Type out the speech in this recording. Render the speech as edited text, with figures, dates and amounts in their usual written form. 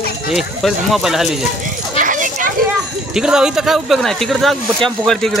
ए परत मोबाईल हलवी. तिकडे जाऊ, इथं काय उपयोग नाही. तिकडे जा टेम्पो कर तिकडे.